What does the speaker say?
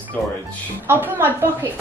Storage. I'll put my bucket.